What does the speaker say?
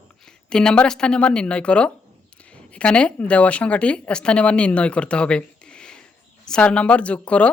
3 নম্বর স্থানীয় মান নির্ণয় করো। এখানে দেওয়া সংখ্যাটি স্থানীয় মান নির্ণয় করতে হবে। 4 নম্বর যোগ করো।